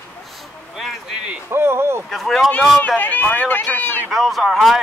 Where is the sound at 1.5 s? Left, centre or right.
Right.